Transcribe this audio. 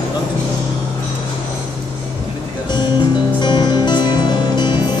(no speech)